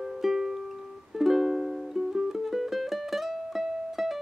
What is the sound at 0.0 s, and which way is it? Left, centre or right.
Music, centre.